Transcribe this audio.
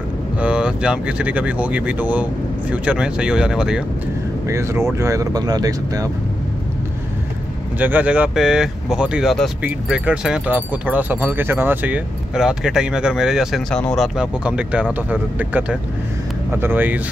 जाम की स्थिति कभी होगी भी तो वो फ्यूचर में सही हो जाने वाली है। Because road जो है इधर बन रहा है, देख सकते हैं आप। जगह जगह पे बहुत ही ज़्यादा स्पीड ब्रेकर्स हैं, तो आपको थोड़ा संभल के चलाना चाहिए। रात के टाइम अगर मेरे जैसे इंसान हो, रात में आपको कम दिखता है ना, तो फिर दिक्कत है। अदरवाइज़।